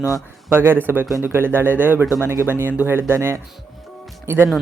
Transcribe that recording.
ಬಗೆಹರಿಸಬೇಕು ಎಂದು ಕೇಳಿದ್ದಾಳೆ. ದಯವಿಟ್ಟು ಮನೆಗೆ ಬನ್ನಿ ಎಂದು ಹೇಳಿದ್ದಾನೆ. ಇದನ್ನು.